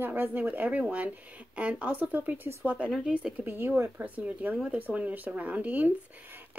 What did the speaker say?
Not resonate with everyone. And also feel free to swap energies. It could be you or a person you're dealing with or someone in your surroundings.